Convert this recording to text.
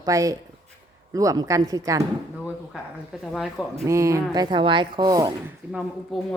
ไปร่วมกันคือกัน โดยผู้ขาก็ไปถวายของ แม่นไปถวายของ สิมาอุปง